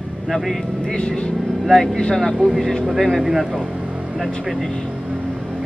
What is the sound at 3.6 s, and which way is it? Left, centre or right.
Vehicle, right.